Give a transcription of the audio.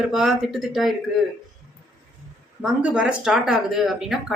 திட்டு திட்டா இருக்கு, மங்கு வர ஸ்டார்ட் ஆகுது அப்படின்னா.